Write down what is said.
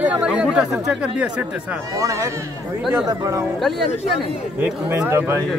انگوٹھا سر چیک کر دیا، سیٹ ہے سر۔ ہݨ ہک ویڈیو تے بݨاؤ۔ 1 منٹ بھائی۔